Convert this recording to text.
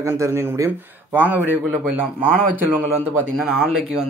தெரிஞ்சுக்க முடியும். வாங்க வீடியோக்குள்ளே போயிடலாம். மாணவ செல்வங்கள் வந்து பார்த்திங்கன்னா நாளைக்கு வந்து.